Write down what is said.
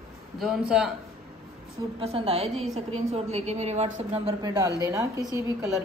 जो सा सूट पसंद आए जी, स्क्रीनशॉट लेके मेरे व्हाट्सएप नंबर पे डाल देना, किसी भी कलर।